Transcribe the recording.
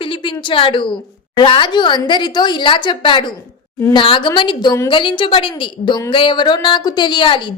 పిలిపించాడు. రాజు అందరితో ఇలా చెప్పాడు: నాగమణి దొంగలించబడింది. దొంగ ఎవరో నాకు తెలియాలి.